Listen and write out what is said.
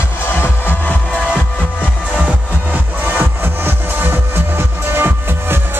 (no speech)